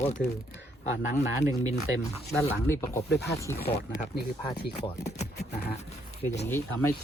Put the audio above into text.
ก็คือ หนังหนา1มิลเต็มด้านหลังนี่ประกบด้วยผ้าชีคอร์ดนะครับนี่คือผ้าชีคอร์ดนะฮะคืออย่างนี้ทำให้